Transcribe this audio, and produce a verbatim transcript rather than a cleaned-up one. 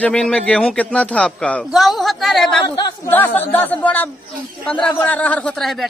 जमीन में गेहूं कितना था आपका? गेहूं होता रहे बाबू, दस दस बोरा पंद्रह बोरा रहर होत रहे।